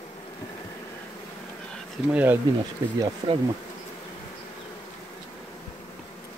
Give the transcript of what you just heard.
Se mai e albina și pe diafragmă.